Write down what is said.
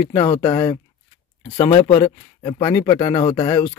पीटना होता है, समय पर पानी पटाना होता है।